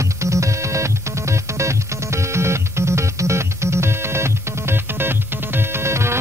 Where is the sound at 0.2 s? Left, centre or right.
Right.